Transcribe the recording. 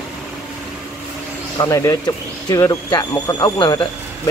Con này chưa đụng chạm một con ốc nào hết á.